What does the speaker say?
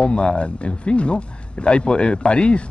Roma, en fin, ¿no? Hay París.